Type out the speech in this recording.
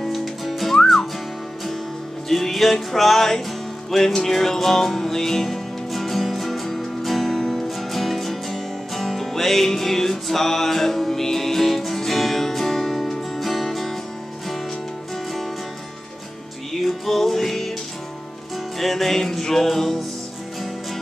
Do you cry when you're lonely? The way you taught me to. Do you believe in angels?